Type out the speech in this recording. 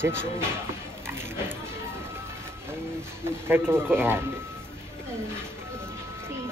This. Take a look at that.